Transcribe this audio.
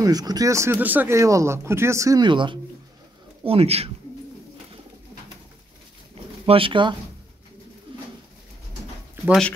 Kutuya sığdırsak eyvallah. Kutuya sığmıyorlar. 13. Başka? Başka.